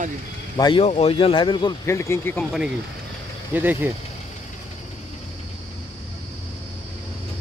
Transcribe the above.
भाइयों, ओरिजिनल है बिल्कुल फील्ड किंग की कंपनी की। ये देखिए।